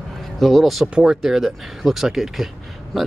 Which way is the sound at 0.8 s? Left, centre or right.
Centre.